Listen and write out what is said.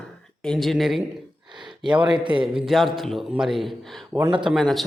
Engineering ఎవరైతే విద్యార్థులు మరి ఉన్నతమైన.